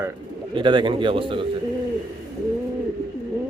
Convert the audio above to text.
এটা দেখেন কি অবস্থা করছে।